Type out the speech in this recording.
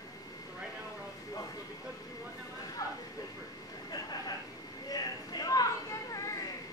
So right now we're all 2-0. So because we won that last round, you go first. Nobody get hurt.